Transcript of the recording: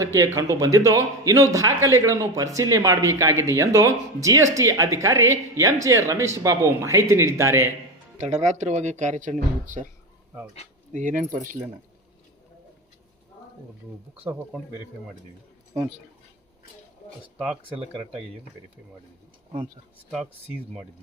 ಕಂಡು ಬಂದಿದ್ದು, ಇನ್ನು ದಾಖಲೆಗಳನ್ನು ಪರಿಶೀಲನೆ ಮಾಡಬೇಕಾಗಿದೆ ಎಂದು ಜಿಎಸ್ಟಿ ಅಧಿಕಾರಿ ಎಂಜೆ ರಮೇಶ್ ಬಾಬು ಮಾಹಿತಿ ನೀಡಿದ್ದಾರೆ. ತಡರಾತ್ರಿವಾಗಿ ಕಾರ್ಯಾಚರಣೆ ಮುಗಿತು ಸರ್. ಹೌದು. ಏನೇನು ಪರಿಶೀಲನೆ? ಒಂದು books of account verify ಮಾಡಿದ್ದೀವಿ. ಹ್ಞೂ ಸರ್. ಸ್ಟಾಕ್ಸ್ ಎಲ್ಲ ಕರೆಕ್ಟಾಗಿದೆಯಾ ಅಂತ ವೆರಿಫೈ ಮಾಡಿದ್ದೀವಿ. ಹ್ಞೂ sir. Stock seize ಮಾಡಿದ್ವಿ.